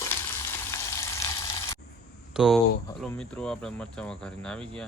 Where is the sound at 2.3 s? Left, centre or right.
Centre.